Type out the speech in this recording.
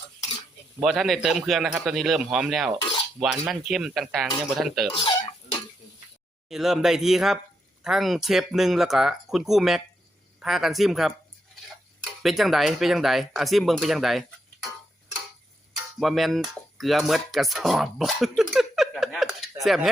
บ่ท่านได้เติมเครื่องนะครับ ตอนนี้เริ่มหอมแล้ว หวานมันเข้มต่างๆ ยังบ่ท่านเติม นี่เริ่มได้ที่ครับ ทั้งเชฟหนึ่งแล้วก็คุณครู่แม็กพากันซิมครับ เป็นจังใดเป็นจังใดอาซิมเบิ่งเป็นจังใดว่าแม่นเกลือเมดกระสอบบ่ แซ่บแฮ